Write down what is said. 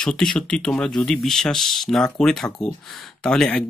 সত্যি সত্যি তোমরা যদি বিশ্বাস না করে থাকো তাহলে।